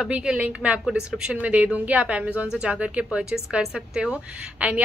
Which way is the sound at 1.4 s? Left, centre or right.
Centre.